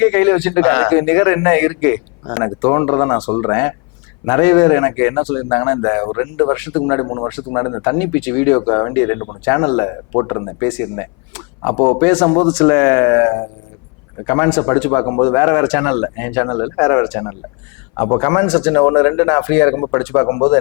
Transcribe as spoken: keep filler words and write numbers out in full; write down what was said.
கையில வச்சுட்டு இருக்கு. அதுக்கு நிகர் என்ன இருக்கு? எனக்கு தோன்றதை நான் சொல்றேன். நிறைய பேர் எனக்கு என்ன சொல்லியிருந்தாங்கன்னா, இந்த ஒரு ரெண்டு வருஷத்துக்கு முன்னாடி மூணு வருஷத்துக்கு முன்னாடி இந்த தண்ணி பீச்சு வீடியோக்கு வேண்டி ரெண்டு மூணு சேனல்ல போட்டிருந்தேன், பேசியிருந்தேன். அப்போ பேசும்போது சில கமெண்ட்ஸை படிச்சு பார்க்கும்போது வேற வேற சேனல்ல, என் சேனல்ல இல்ல, வேற வேற சேனல்ல, அப்போ கமெண்ட்ஸ் சின்ன ஒன்று ரெண்டு நான் ஃப்ரீயா இருக்கும்போது படிச்சு பார்க்கும்போது.